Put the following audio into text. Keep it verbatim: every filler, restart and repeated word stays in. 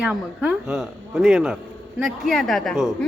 या मग. हां. हां, पण येणार. नक्की या दादा. हो. हं?